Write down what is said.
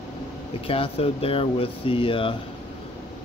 The cathode there with the